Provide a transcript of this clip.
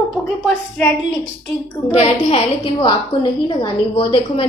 पापा के पास red lipstick red है, लेकिन वो आपको नहीं लगानी। वो देखो, मैंने।